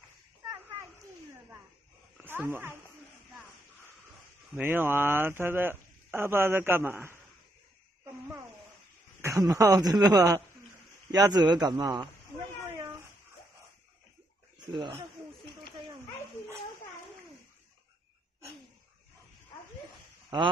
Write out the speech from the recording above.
太近了吧？什么？没有啊，他在，阿爸在干嘛？感冒啊。感冒真的吗？鸭子会感冒啊？一样会啊。是啊。它的呼吸都这样。老师。啊。